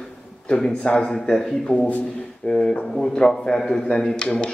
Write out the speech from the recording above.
Több mint 100 liter hipó, ultrafertőtlenítő.